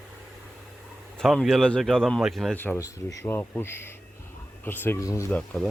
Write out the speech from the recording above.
Tam gelecek adam makineyi çalıştırıyor. Şu an kuş 48. dakikada.